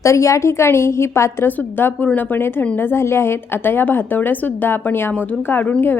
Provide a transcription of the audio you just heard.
तर या ठिकाणी ही पात्रसुद्धा पूर्णपणे थंड झाले आहेत. आता या भातवड्यासुद्धा आपण यामधून काढून घेऊया.